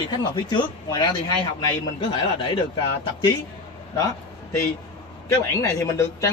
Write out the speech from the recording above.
Khách ngồi phía trước. Ngoài ra thì hai hộc này mình có thể là để được tạp chí. Đó, thì cái bản này thì mình được trang.